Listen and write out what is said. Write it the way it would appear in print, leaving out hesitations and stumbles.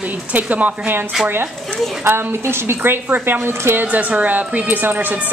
Take them off your hands for you. We think she'd be great for a family with kids, as her previous owners had said.